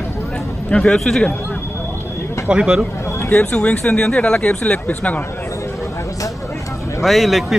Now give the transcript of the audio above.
KFC chicken କହିପାରୁ। KFC wings ଦିଅନ୍ତି, ଏଇଟା ହେଲା KFC leg piece ନା କ'ଣ? ଭାଇ, ଲେଗ୍ ପିସ୍।